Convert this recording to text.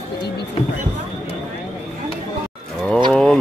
The EBT price. Oh.